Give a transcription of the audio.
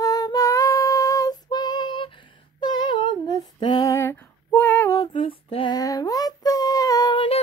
I swear, there on the stair, where on the stair, right there.